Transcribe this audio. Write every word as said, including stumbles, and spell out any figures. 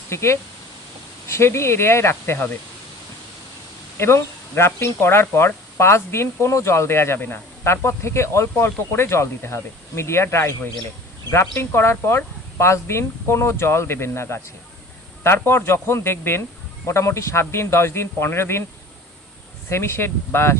গাছটিকে শেডি এরিয়ায় রাখতে হবে এবং গ্রাফটিং করার পর পাঁচ দিন কোনো জল দেওয়া যাবে না। তারপর থেকে অল্প অল্প করে জল দিতে হবে মিডিয়া ড্রাই হয়ে গেলে। গ্রাফটিং করার পর পাঁচ দিন কোনো জল দেবেন না গাছে। তারপর যখন দেখবেন মোটামুটি সাত দিন, দশ দিন, পনেরো দিন সেমিশেড বা।